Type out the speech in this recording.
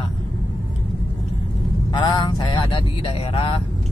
Sekarang saya ada di daerah